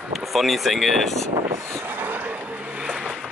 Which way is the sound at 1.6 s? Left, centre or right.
Right.